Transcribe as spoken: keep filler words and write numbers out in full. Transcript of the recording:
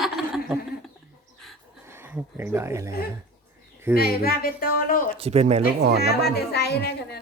อยากได้อะไรคือ ได้มาเป็นโตโลด สิเป็นแม่ลูกอ่อนแล้ว มา บ้าง แต่ไซนะขนาด